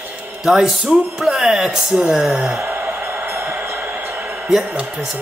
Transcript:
Dai, suplex! Yeah, l'ha preso.